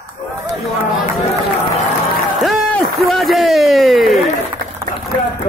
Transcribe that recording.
Jai Shivaji.